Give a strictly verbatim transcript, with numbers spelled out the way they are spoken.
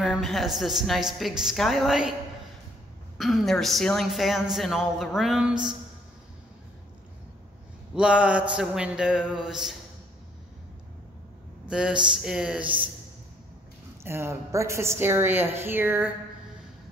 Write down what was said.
Room has this nice big skylight. There are ceiling fans in all the rooms. Lots of windows. This is a breakfast area here.